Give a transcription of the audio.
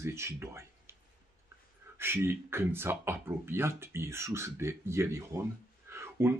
42. Și când s-a apropiat Iisus de Ierihon, un